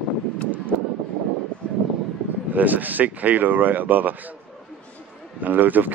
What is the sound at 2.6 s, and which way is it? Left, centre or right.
Speech, right.